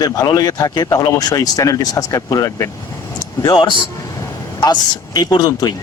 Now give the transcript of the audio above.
ভালো লেগে থাকে তাহলে অবশ্যই চ্যানেলটি সাবস্ক্রাইব করে রাখবেন। ভিউয়ার্স, আজ এই পর্যন্তই।